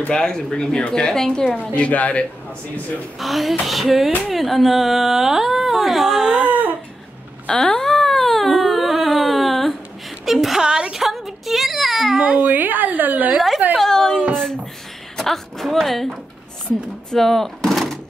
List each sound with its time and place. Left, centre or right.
0.1 s a woman's voice: centre
1.8 s speech: left
3.2 s speech: centre
6.4 s a sound: right
7.4 s a sound: centre
10.6 s baby cry: centre
12.4 s a woman's voice: right
13.7 s a woman's voice: centre